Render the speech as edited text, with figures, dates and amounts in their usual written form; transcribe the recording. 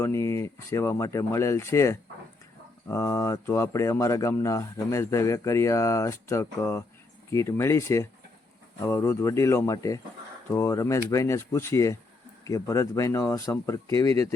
ની સેવા માટે મળેલ છે. તો આપણે અમારા ગામના રમેશભાઈ વેકરિયા હસ્તક કીટ મળી છે આવા વૃદ્ધ વડીલો માટે. તો રમેશભાઈને જ પૂછીએ કે ભરતભાઈનો સંપર્ક કેવી રીતે.